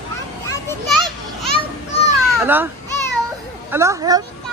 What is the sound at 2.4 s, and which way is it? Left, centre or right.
A woman's voice, centre.